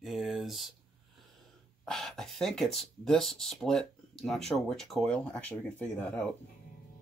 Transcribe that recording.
is, I think it's this split. I'm not sure which coil. Actually, we can figure that out.